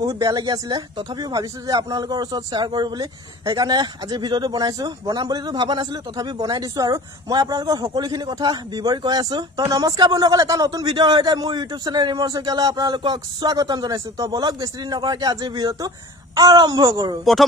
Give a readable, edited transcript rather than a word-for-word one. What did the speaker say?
বহুত বেয়া লাগি আছিলে, তথাপিও ভাবিছোঁ যে আপোনালোকৰ ওচৰত শ্বেয়াৰ কৰোঁ বুলি, সেইকাৰণে আজি ভিডিঅ'টো বনাইছোঁ। বনাম বুলিতো ভবা নাছিলোঁ, তথাপিও বনাই দিছোঁ আৰু মই আপোনালোকৰ সকলোখিনি কথা বিৱৰি কৈ আছোঁ। তো নমস্কাৰ বন্ধুসকল, এটা নতুন ভিডিঅ'ৰ সৈতে মোৰ ইউটিউব চেনেল ৰিমল শইকীয়ালৈ আপোনালোকক স্বাগতম জনাইছোঁ। তো বলক, বেছি দিন নকৰাকৈ আজিৰ ভিডিঅ'টো আৰম্ভ কৰোঁ। প্ৰথম।